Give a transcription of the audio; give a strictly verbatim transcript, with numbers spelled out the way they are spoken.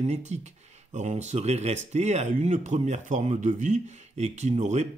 Génétique. On serait resté à une première forme de vie et qui n'aurait